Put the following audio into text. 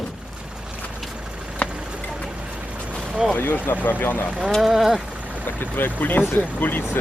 Ale już naprawiona. Takie trochę kulisy.